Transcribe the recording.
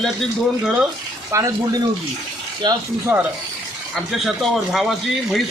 जिल्ह्यातील दोन घरं पाण्यात बुडलेली होती. त्याचनुसार आमच्या शेतावर भावाची म्हैस.